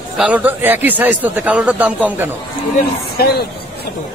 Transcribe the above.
কালোটা একই সাইজ তো, কালোটার দাম কম কেন?